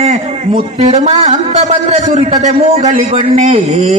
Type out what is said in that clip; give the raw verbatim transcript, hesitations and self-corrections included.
ಮುತ್ತಿಡುಮ ಅಂತ ಬಂದ್ರೆ ಸುರಿತದೆ ಮೂಗಲಿಗೊಣ್ಣೆ.